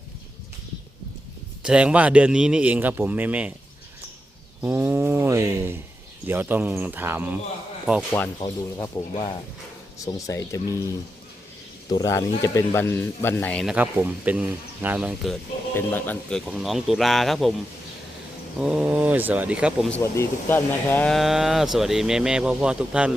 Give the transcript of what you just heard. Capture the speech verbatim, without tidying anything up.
แสดงว่าเดือนนี้นี่เองครับผมแม่แม่ๆโอ้ย เดี๋ยวต้องถามพ่อควานเขาดูนะครับผมว่า สงสัยจะมี ตุลานี้จะเป็นวันวันไหนนะครับ ผมเป็นงานวันเกิดเป็นวันวันเกิดของน้องตุลาครับผม โอ้ยสวัสดีครับผมสวัสดีทุกท่านนะครับ สวัสดีแม่แม่พ่อพ่อทุกท่าน